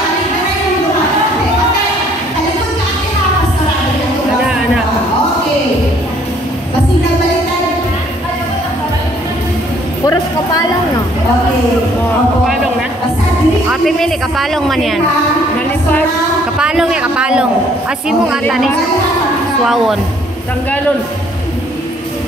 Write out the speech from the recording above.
Ana, ana. Okay. Basig nagbalikan. Puros kapalong, no? Okay. Oh, kapalong na. Basta dili. Ate Mili, kapalong man yan. Nalipat. Kapalong ya, kapalong. Asimong ata ni Swawon. Tanggalon.